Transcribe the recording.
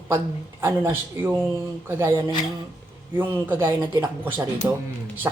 Pag ano na, yung kagaya ng tinakbo ko sa rito, sa